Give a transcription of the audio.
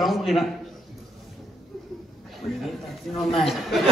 Rang kina.